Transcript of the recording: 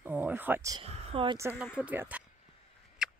Oj, chodź, chodź ze mną pod wiatr.